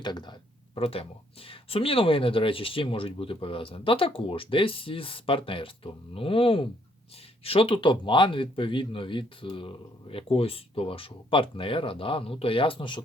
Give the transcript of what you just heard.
Так далі. Про тему. Сумні новини, до речі, з чим можуть бути пов'язані? Та також десь із партнерством. Ну, що тут обман, відповідно, від якогось то вашого партнера, да? Ну, то ясно, що.